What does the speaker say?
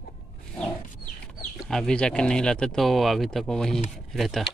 अभी जाके नहीं लाते तो अभी तक वो वहीं रहता।